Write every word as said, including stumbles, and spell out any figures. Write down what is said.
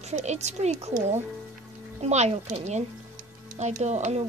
It's pretty cool, in my opinion. Like the under.